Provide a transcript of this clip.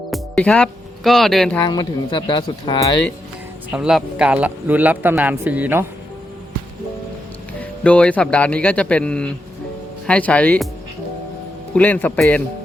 สวัสดีครับ ก็เดินทางมาถึงสัปดาห์สุดท้ายสำหรับการลุ้นรับตำนานฟรีเนาะ โดยสัปดาห์นี้ก็จะเป็นให้ใช้ผู้เล่นสเปน